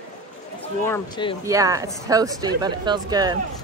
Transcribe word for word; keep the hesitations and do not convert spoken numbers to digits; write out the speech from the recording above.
It's warm too. Yeah, it's toasty, but it feels good.